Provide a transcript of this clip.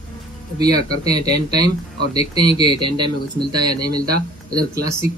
अभी यार करते हैं 10 टाइम और देखते हैं कि 10 टाइम में कुछ मिलता है या नहीं मिलता। इधर क्लासिक।